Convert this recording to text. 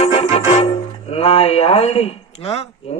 నా యాల్ది. ఆ?